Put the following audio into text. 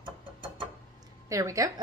There we go.